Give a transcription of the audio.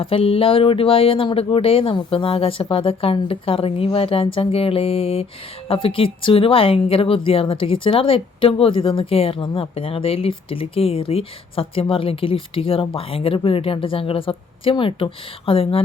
അപ്പോൾ എല്ലാവരും ഓടി വായോ നമ്മുടെ കൂടെ, നമുക്കൊന്ന് ആകാശപാത കണ്ട് കറങ്ങി വരാൻ ചങ്കേളേ. അപ്പോൾ കിച്ചുവിന് ഭയങ്കര കൊതിയായിരുന്നിട്ട്, കിച്ചുവിനായിരുന്നു ഏറ്റവും കൊതി ഇതൊന്ന് കയറണമെന്ന്. അപ്പോൾ ഞങ്ങൾ അതേ ലിഫ്റ്റിൽ കയറി. സത്യം പറഞ്ഞില്ല, എനിക്ക് ലിഫ്റ്റിൽ കയറാൻ ഭയങ്കര പേടിയാണ് ചങ്കളെ, സത്യമായിട്ടും. അതെങ്ങാനും.